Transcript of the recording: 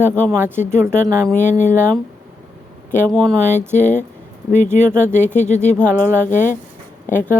দেখো মাছের ঝোলটা নামিয়ে নিলাম। কেমন হয়েছে ভিডিওটা দেখে যদি ভালো লাগে একটা।